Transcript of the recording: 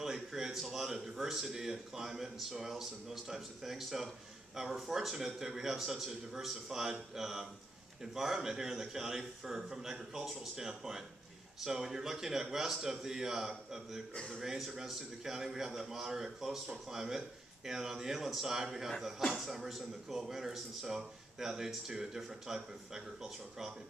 Really creates a lot of diversity in climate and soils and those types of things. So we're fortunate that we have such a diversified environment here in the county from an agricultural standpoint. So when you're looking at west of the range that runs through the county, we have that moderate coastal climate. And on the inland side, we have the hot summers and the cool winters, and so that leads to a different type of agricultural cropping.